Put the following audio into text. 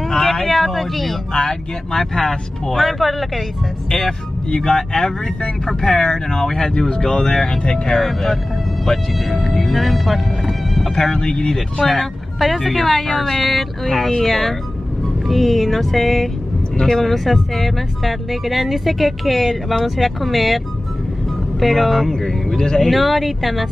Yo quería otro jeans. I'd get my passport. No importa lo que dices. If you got everything prepared and all we had to do was go there and take care of it. But you didn't do No me importa. Apparently you need a check. Bueno, parece que va a llover hoy día. Y no sé qué vamos a hacer más tarde. Gran dice que vamos a ir a comer, pero hungry. We just ate. No ahorita, más.